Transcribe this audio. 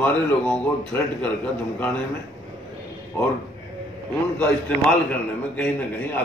हमारे लोगों को थ्रेट कर कर धमकाने में और उनका इस्तेमाल करने में कहीं ना कहीं।